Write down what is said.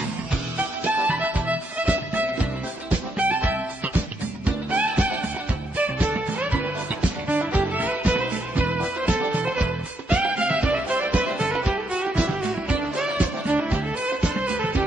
(no speech)